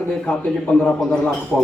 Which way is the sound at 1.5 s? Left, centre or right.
Centre.